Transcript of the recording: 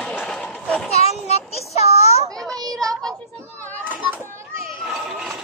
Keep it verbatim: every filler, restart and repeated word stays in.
Saan natin siya? Pero mahirapan siya sa mga artist natin.